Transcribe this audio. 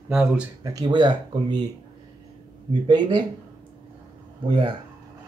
Nada dulce. Aquí voy a, con mi peine, voy a